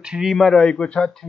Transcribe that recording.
3 मा रहेको छ।